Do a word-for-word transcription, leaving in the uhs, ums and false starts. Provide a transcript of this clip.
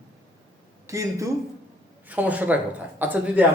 কিন্তু সমস্যাটা কোথায়? আচ্ছা, যদি।